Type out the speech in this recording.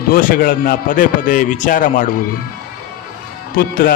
ದೋಷಗಳನ್ನು ಪದೇ ಪದೇ ವಿಚಾರ ಮಾಡುವುದು. ಪುತ್ರ.